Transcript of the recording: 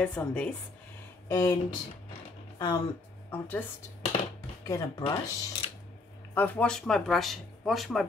On this, and I'll just get a brush. I've washed my brush.